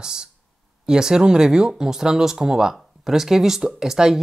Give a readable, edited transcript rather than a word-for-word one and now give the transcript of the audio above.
Y hacer un review mostrándoos cómo va. Pero es que he visto, está